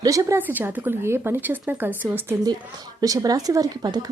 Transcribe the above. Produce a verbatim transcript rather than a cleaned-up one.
వృషభ రాశి జాతకులు ఏ పని చేసినా కలిసి వస్తుంది. వృషభ రాశి వారికి పథకం.